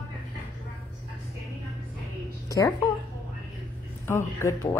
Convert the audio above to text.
Careful. Oh, good boy.